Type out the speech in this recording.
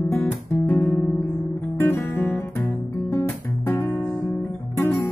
(no speech)